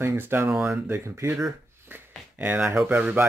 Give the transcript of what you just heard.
Things done on the computer, and I hope everybody